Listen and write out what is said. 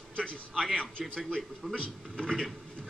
Judges, I am James Heng Lee. With permission, we begin.